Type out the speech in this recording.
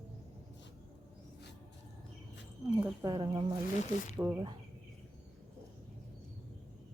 அங்கே பாருங்கள் மல்லிகை பூவை.